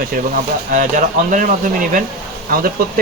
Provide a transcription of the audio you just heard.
এবং আমরা যারা অনলাইনের মাধ্যমে নেবেন, আমাদের প্রত্যেক।